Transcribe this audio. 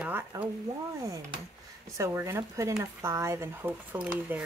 Got a 1. So we're going to put in a 5 and hopefully there.